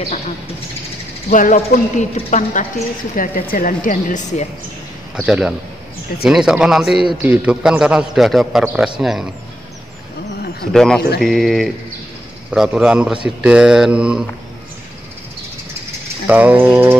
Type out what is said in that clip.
Kereta api. Walaupun di depan tadi sudah ada jalan Daendels ya. Jalan. Ini siapa nanti dihidupkan karena sudah ada perpresnya ini. Oh, sudah masuk di peraturan presiden tahun.